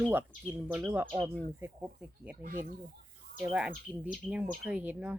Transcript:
ลวกกินบ่หรือว่าออมใส่กบใส่เขียดนี่เห็นอยู่ แต่ว่าอันกินดิบยังบ่เคยเห็นเนาะ.